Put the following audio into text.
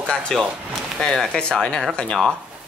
Cacio. Đây là cái sợi này rất là nhỏ.